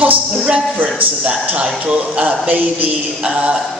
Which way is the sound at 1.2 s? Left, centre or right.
Right.